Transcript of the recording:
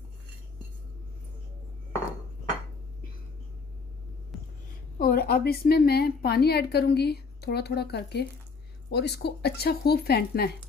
और अब इसमें मैं पानी ऐड करूंगी थोड़ा थोड़ा करके और इसको अच्छा खूब फेंटना है।